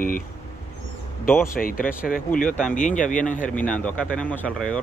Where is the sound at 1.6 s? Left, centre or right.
Left.